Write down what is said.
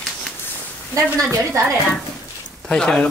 来不能掉你咋来了？太香了。